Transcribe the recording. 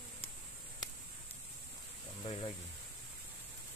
Tambahi lagi.